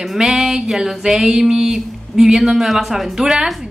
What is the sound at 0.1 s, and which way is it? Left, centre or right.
A woman's voice, centre.